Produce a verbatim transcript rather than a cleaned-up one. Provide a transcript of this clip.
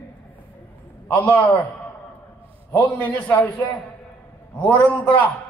আমাৰ home minister হৈছে মৰম পৰা।